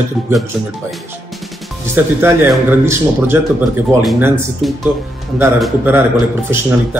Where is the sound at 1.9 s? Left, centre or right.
Centre.